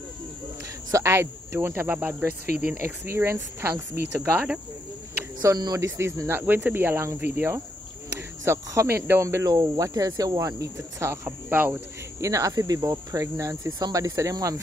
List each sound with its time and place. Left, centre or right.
0.9 s speech: right
5.4 s speech: right
5.8 s speech: right
8.5 s speech: right
11.4 s speech: right
12.2 s speech: right